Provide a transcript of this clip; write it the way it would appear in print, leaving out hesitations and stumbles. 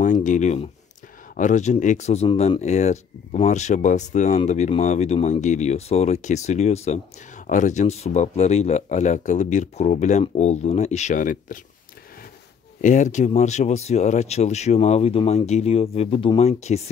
Geliyor mu? Aracın egzozundan eğer marşa bastığı anda bir mavi duman geliyor, sonra kesiliyorsa aracın subaplarıyla alakalı bir problem olduğuna işarettir. Eğer ki marşa basıyor, araç çalışıyor, mavi duman geliyor ve bu duman kesilmiyor.